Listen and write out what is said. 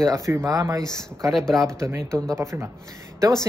Afirmar, mas o cara é brabo também, então não dá pra afirmar. Então, assim,